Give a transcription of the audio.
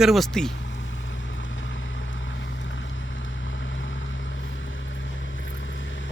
वस्ती.